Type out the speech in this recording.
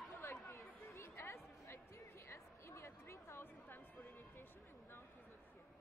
Like this. He asked, I think he asked Ilya 3,000 times for invitation, and now he's not here.